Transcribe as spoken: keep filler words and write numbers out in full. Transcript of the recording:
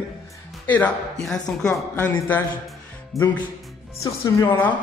Et là, il reste encore un étage. Donc, sur ce mur-là,